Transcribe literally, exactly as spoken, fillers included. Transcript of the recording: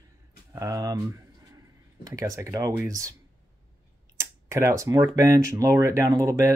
Um, I guess I could always cut out some workbench and lower it down a little bit.